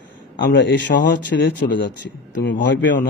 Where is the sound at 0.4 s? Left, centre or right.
Left.